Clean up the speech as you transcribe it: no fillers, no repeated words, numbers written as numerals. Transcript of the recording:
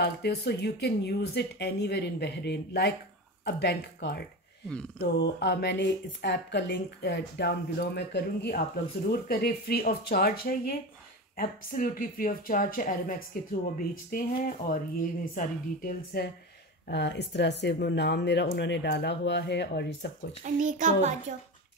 डालते हो, so you can use it anywhere in Bahrain like a bank card. तो मैंने इस ऐप का link down below मैं करूँगी, आप लोग ज़रूर करें। Free of charge है ये, absolutely free of charge है। एरामेक्स के थ्रू वो बेचते हैं और ये मेरी सारी डिटेल्स है। इस तरह से वो नाम मेरा उन्होंने डाला हुआ है और ये सब कुछ। तो।